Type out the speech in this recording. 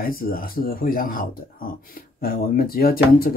质啊是非常好的啊。我们只要将这个。